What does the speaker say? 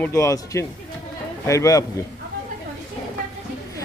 Duası için helva yapılıyor.